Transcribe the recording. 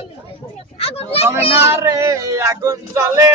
জ্বলে না রে আগুন জ্বলে।